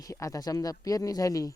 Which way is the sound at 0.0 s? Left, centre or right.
Left.